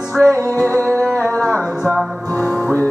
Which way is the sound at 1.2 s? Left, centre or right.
Left.